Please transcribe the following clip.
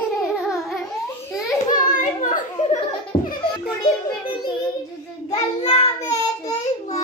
کڑی ملی گلاں وچ۔